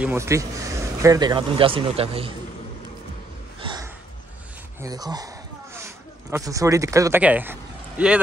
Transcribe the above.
Mostly. फिर देखना तुम क्या सीन होता है भाई। ये देखो, और सबसे बड़ी दिक्कत पता क्या है, ये।